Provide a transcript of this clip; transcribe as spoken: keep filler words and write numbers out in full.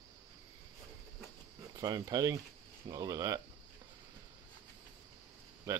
Foam padding. Oh, look at that.